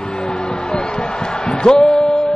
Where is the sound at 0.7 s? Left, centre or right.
Left.